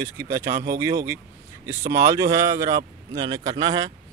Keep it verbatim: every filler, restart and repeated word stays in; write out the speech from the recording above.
इसकी पहचान होगी होगी। इस्तेमाल जो है अगर आपने करना है।